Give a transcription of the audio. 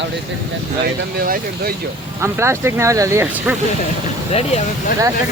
તમે વાસણ ધોઈ ગયો. આમ પ્લાસ્ટિક ના ઓલા લઈ આવજો. રેડી હવે. પ્લાસ્ટિક.